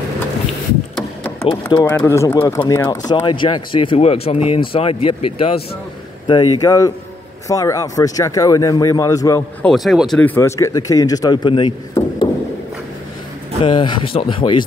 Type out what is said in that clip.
Oh, door handle doesn't work on the outside, Jack. See if it works on the inside. Yep, it does. There you go. Fire it up for us, Jacko, and then we might as well. Oh, I'll tell you what to do first. Get the key and just open the... It's not the... What is